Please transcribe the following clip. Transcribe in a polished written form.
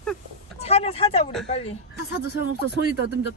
차를 사자 우리 빨리. 사도 소용없어. 손이 더듬더.